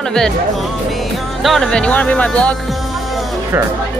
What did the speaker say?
Donovan, you want to be my blog? Sure.